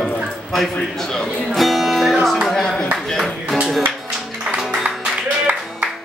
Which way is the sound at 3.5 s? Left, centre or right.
Centre.